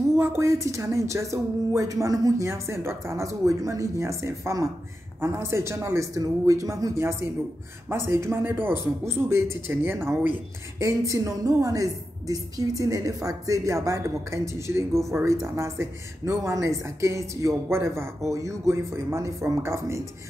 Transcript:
Wo akɔyɛ teacher no nkyerɛ sɛ wo adwuma no ho hia sen doctor, anaasɛ wo adwuma no hia sen farmer, anaasɛ journalist no wo adwuma ho hia sen no. Masa, adwuma no dɔɔso, wo so wobɛyɛ teacher neɛ na woyɛ. Enti no, no one is disputing any fact sɛ bi aban de mo ka nti you shouldn't go for it, anaasɛ no one is against your whatever or you going for your money from government.